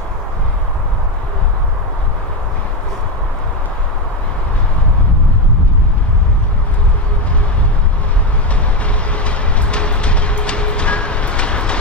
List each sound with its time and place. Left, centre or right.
9.1 s train: centre